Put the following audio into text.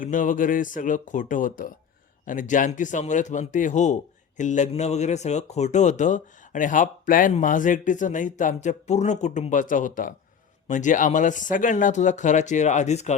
लग्न वगैरे सगळं खोटं होतं. आणि जानकी समोर येत म्हणते, हो, हे लग्न वगैरे सगळं खोटं होतं आणि हा प्लॅन माझा एकटीचा नाही तर आमच्या पूर्ण कुटुंबाचा होता. म्हणजे आम्हाला सगळ्यांना तुझा खरा चेहरा आधीच कळला.